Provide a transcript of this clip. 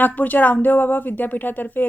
नागपूरच्या रामदेव बाबा विद्यापीठातर्फे.